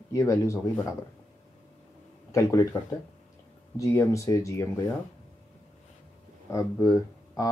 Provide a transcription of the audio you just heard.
ये वैल्यूज़ हो गई बराबर। कैलकुलेट करते हैं, GM से GM गया, अब।